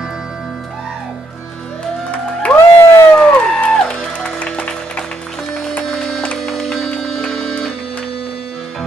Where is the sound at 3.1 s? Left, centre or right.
Left.